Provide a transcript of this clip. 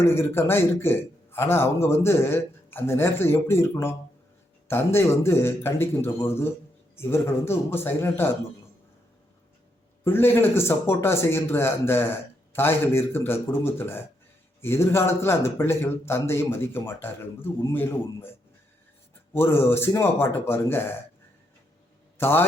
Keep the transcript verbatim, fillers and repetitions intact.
இருக்கான்னா இருக்கு. ஆனால் அவங்க வந்து அந்த நேரத்தில் எப்படி இருக்கணும்? தந்தை வந்து கண்டிக்கின்ற பொழுது இவர்கள் வந்து ரொம்ப சைலண்ட்டாக இருந்துக்கணும். பிள்ளைகளுக்கு சப்போர்ட்டாக செய்கின்ற அந்த தாய்கள் இருக்கின்ற குடும்பத்தில் எதிர்காலத்தில் அந்த பிள்ளைகள் தந்தையை மதிக்க மாட்டார்கள் என்பது உண்மையிலும் உண்மை. ஒரு சினிமா பாட்டை பாருங்க. தாய்.